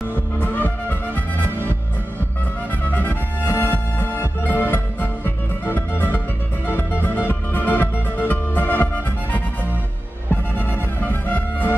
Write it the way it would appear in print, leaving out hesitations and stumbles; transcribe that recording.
(no speech)